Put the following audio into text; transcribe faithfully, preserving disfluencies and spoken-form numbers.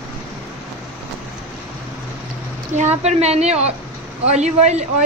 यहाँ पर मैंने ऑलिव ऑयल।